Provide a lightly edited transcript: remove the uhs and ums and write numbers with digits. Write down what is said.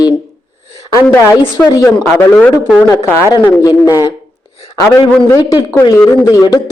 அந்த ஐஸ்வர்யம் அவளோடு போன காரணம் என்ன? அவள் உன் வீட்டிற்குள் இருந்து எடுத்து